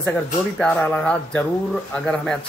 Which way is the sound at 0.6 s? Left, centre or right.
Centre.